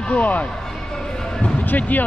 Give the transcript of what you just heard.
Ты что делаешь?